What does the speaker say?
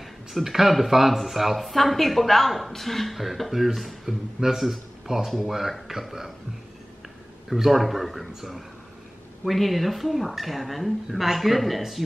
It kind of defines the South. Some people don't. Okay, there's the messiest possible way I could cut that. It was already broken, so. We needed a fork, Kevin. Here, my goodness. You